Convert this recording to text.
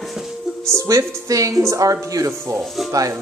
Swift Things Are Beautiful by